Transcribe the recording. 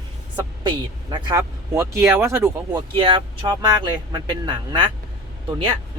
Speed นะครับ หัวเกียร์วัสดุของหัวเกียร์ชอบมากเลย มันเป็นหนังนะ ตัวเนี้ย